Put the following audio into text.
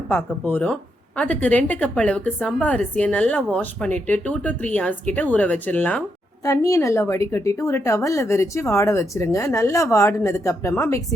பார்க்க போகிறோம். அதுக்கு 2 கப் அளவுக்கு சம்பா அரிசியை நல்லா வாஷ் பண்ணிட்டு 2 to 3 hours கிட்ட ஊற வச்சிடலாம். தண்ணியை நல்லா வடிகட்டிட்டு ஒரு டவலில் விரித்து வாட வச்சிருங்க. நல்லா வாடினதுக்கு அப்புறமா மிக்சி.